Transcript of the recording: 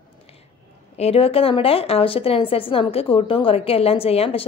എരിവൊക്കെ നമ്മുടെ ആവശ്യത്തിനനുസരിച്ച് നമുക്ക് കൂട്ടുകയും കുറയ്ക്കുകയും എല്ലാം ചെയ്യാം. പക്ഷെ